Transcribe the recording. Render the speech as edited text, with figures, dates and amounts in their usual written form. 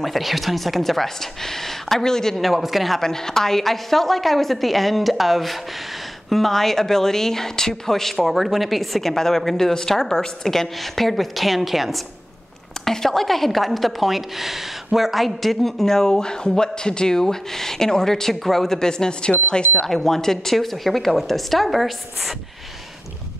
With it. Here's 20 seconds of rest. I really didn't know what was going to happen. I felt like I was at the end of my ability to push forward. When it beats again, by the way, we're going to do those starbursts again, paired with can-cans. I felt like I had gotten to the point where I didn't know what to do in order to grow the business to a place that I wanted to. So here we go with those starbursts.